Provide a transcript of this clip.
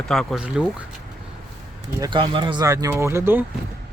Також люк. Є камера заднього огляду.